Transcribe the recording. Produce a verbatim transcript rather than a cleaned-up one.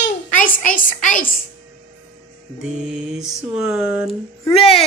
Ice, ice, ice. This one. Red.